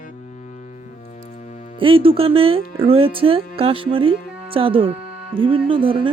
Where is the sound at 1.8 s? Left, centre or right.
Centre.